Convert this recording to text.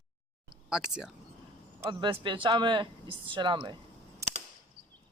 Akcja. Odbezpieczamy i strzelamy.